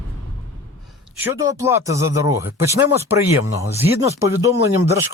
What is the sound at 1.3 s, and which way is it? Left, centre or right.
Speech, centre.